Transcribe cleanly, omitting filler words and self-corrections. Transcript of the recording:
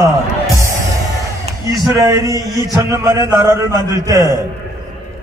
이스라엘이 2000년 만에 나라를 만들 때.